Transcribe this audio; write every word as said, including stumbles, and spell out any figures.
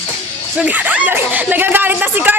Nagagalit na si Carl.